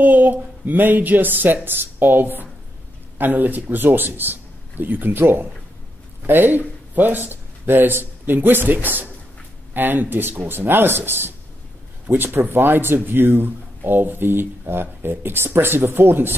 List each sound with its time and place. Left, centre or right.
0.0 s a woman's voice: right
6.2 s speech: right